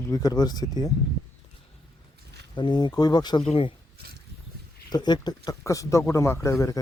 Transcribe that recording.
बिकट परिस्थिती आहे. आणि कोबी बघशाल तुम्ही तर 1 टक्कासुद्धा कुठं माकडे वगैरे काही.